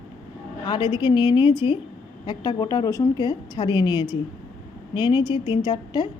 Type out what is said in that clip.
আর এদিকে নিয়ে নিয়েছি একটা গোটা রসুনকে ছাড়িয়ে নিয়েছি, নিয়ে নিয়েছি 3-4টে।